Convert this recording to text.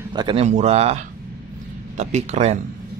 Raketnya murah, tapi keren.